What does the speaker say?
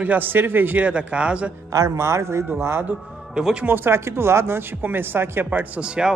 Já a cervejeira da casa, armários ali do lado. Eu vou te mostrar aqui do lado antes de começar aqui a parte social.